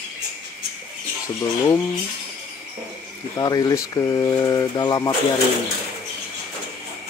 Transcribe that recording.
Sebelum kita rilis ke dalam apiari ini.